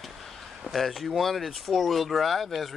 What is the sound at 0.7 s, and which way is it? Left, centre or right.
Speech, centre.